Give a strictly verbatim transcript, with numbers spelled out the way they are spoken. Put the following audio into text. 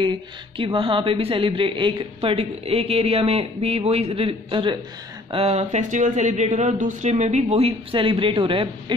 कि वहाँ पे भी सेलिब्रेट एक पर्टि एक एरिया में भी वही फेस्टिवल सेलिब्रेट हो रहा है और दूसरे में भी वही सेलिब्रेट हो रहा है।